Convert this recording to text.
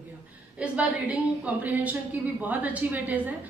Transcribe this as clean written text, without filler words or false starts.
गया। इस बार reading comprehension की भी बहुत अच्छी वेटेज है।